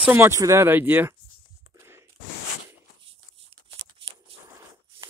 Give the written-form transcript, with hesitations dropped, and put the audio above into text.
So much for that idea.